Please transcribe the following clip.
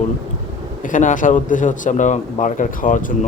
এখানে আসার উদ্দেশ্য হচ্ছে আমরা বার্গার খাওয়ার জন্য।